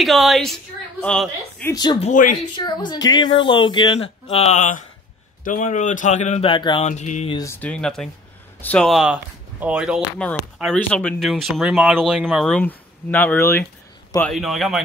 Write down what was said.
Hey guys, Sure it wasn't this? It's your boy, Are you sure it wasn't Gamer Logan. Don't mind brother talking in the background. He's doing nothing. So, oh, I don't look at my room. I recently been doing some remodeling in my room. Not really, but you know, I got my